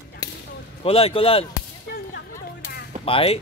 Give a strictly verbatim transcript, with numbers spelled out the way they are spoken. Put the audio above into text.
Cố lên, cố lên. Bảy.